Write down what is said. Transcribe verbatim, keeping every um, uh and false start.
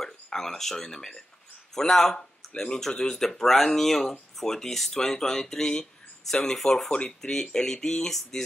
I'm gonna show you in a minute. For now, let me introduce the brand new for this twenty twenty-three seventy-four forty-three L E Ds. This